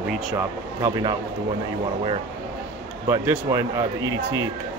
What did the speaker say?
Weed shop, probably not the one that you want to wear. But this one, the EDT,